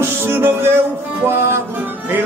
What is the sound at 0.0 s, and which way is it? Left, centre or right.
Music, right.